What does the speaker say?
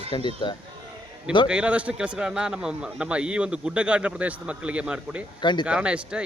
ಖಂಡಿತ. ನಿಮ್ಮ ಕೈಲಾದಷ್ಟು ಕೆಲಸಗಳನ್ನ ನಮ್ಮ ನಮ್ಮ ಈ ಒಂದು ಗುಡ್ಡಗಾಡಿನ ಪ್ರದೇಶದ ಮಕ್ಕಳಿಗೆ ಮಾಡಿಕೊಡಿ. ಖಂಡಿತ. ಕಾರಣ ಇಷ್ಟೇ.